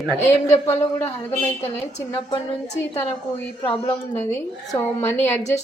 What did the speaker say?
ఏం చెప్పాలో కూడా అర్థమైతలే. చిన్నప్పటి నుంచి తనకు ఈ ప్రాబ్లం ఉన్నది. So money adjust.